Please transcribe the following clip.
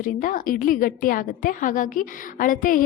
ಇಡ್ಲಿ ಗಟ್ಟಿ ಆಗುತ್ತೆ. ಹಾಗಾಗಿ ಅಳತೆ.